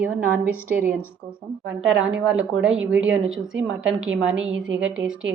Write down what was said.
Non vegetarians కోసం. వంట రాని వాళ్ళు కూడా ఈ వీడియోను చూసి మటన్ కీమాని ఈజీగా టేస్టీ.